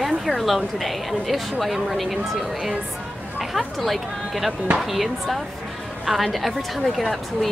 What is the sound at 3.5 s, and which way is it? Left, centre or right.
A woman's voice, centre.